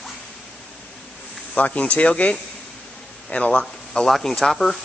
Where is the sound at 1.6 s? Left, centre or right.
Left.